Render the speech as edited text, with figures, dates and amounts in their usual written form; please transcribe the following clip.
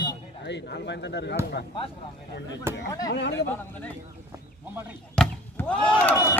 ஏய் 4 பாயிண்ட் தான் இருக்கு, ஆடுங்கடா.